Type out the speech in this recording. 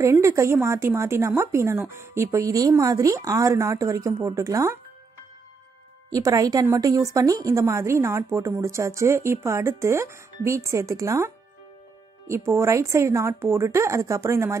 ரெண்டு கையை மாற்றி மாற்றி நம்ம பின்னணும். இப்போ இதே மாதிரி 6 நாட்டு வரைக்கும் போட்டுக்கலாம். இப்போ ரைட் ஹேண்ட் மட்டும் யூஸ் பண்ணி இந்த மாதிரி நாட் போட்டு முடிச்சாச்சு. இப்போ அடுத்து பீட் சேர்த்துக்கலாம். இப்போது right side not போட்டுட்டு அதுக்கப்புறம் இந்த மாதிரி.